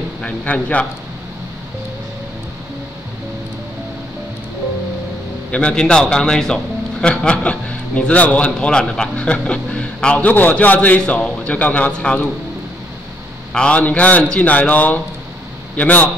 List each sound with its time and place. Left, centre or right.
0.2 s a man's voice: centre
5.5 s a man's voice: centre
13.5 s a man's voice: centre